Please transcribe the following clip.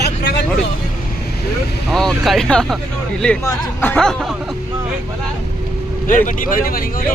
ನೋಡಿ. ಕಳ್ಳ ಇಲ್ಲಿ.